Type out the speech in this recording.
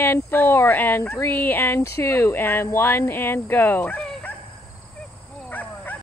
And 4 and 3 and 2 and 1 and go.